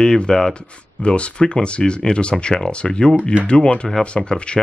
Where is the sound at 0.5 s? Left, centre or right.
Left.